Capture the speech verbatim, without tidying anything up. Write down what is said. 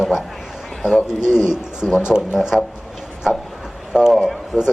จังหวัด แล้วก็พี่ๆสื่อมวลชนนะครับ ครับ ก็รู้สึก